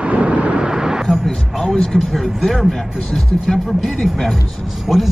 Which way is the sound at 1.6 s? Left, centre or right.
Centre.